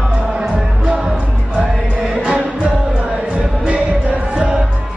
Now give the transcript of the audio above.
ไปในอันตรายจะมีแต่เธอ